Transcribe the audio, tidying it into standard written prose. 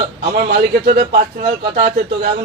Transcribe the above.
আমার মালিকের সাথে পার্সোনাল কথা আছে, তোকে এখন।